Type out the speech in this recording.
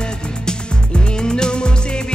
In no.